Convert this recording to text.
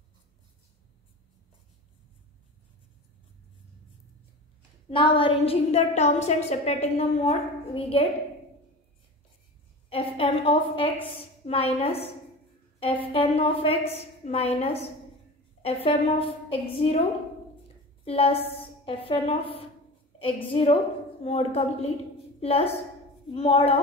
Now arranging the terms and separating the mod, we get fm of x minus fn of x minus fm of x0 plus fn of x0 mod complete plus mod.